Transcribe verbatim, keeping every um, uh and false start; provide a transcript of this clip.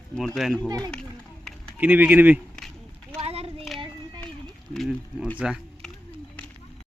মোৰ দ্বাৰাই নহ'ব। কিনিবি, কিনিবি। উম, মজা।